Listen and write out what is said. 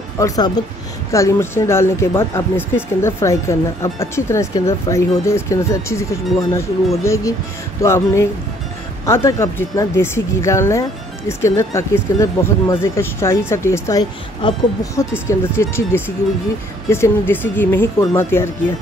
और साबुत काली मिर्चें डालने के बाद आपने इसको इसके अंदर फ्राई करना है। अब अच्छी तरह इसके अंदर फ्राई हो जाए, इसके अंदर से अच्छी सी खुशबू आना शुरू हो जाएगी। तो आपने आधा कप जितना देसी घी डालना है इसके अंदर, ताकि इसके अंदर बहुत मज़े का शाही सा टेस्ट आए। आपको बहुत इसके अंदर से अच्छी देसी घी, जैसे हमने देसी घी में ही कौरमा तैयार किया।